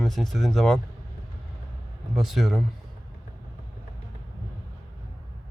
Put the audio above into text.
İstediğim zaman basıyorum.